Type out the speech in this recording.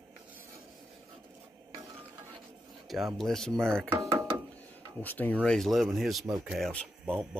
God bless America. Old Stingray's loving his smokehouse. Bump, bump.